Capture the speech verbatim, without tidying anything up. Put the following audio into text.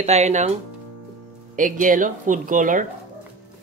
Tayo ng egg yellow, food color.